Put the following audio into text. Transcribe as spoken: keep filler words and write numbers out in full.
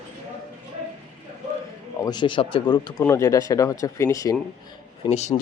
অবশ্যই সবচেয়ে গুরুত্বপূর্ণ যেটা সেটা হচ্ছে ফিনিশিং। ফিনিশিং।